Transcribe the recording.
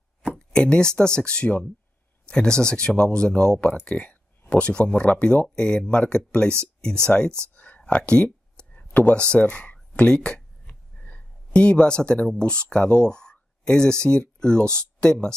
En esta sección, en esa sección vamos de nuevo para que, por si fue muy rápido, en Marketplace Insights, aquí tú vas a hacer clic y vas a tener un buscador, es decir, los temas.